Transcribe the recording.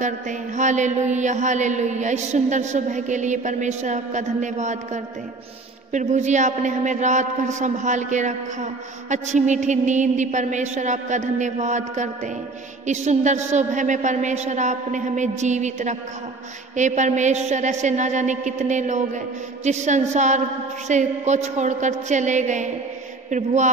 करते हैं। Hallelujah, hallelujah. इस सुंदर सुबह के लिए परमेश्वर आपका धन्यवाद करते हैं। प्रभु जी, आपने हमें रात भर संभाल के रखा, अच्छी मीठी नींद दी, परमेश्वर आपका धन्यवाद करते हैं। इस सुंदर सुबह में परमेश्वर आपने हमें जीवित रखा। हे परमेश्वर, ऐसे ना जाने कितने लोग हैं जिस संसार से को छोड़कर चले गए। प्रभु।